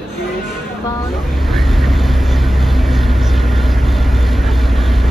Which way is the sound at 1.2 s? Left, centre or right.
Centre.